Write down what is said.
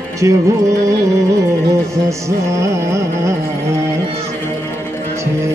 Κι εγώ θα σας.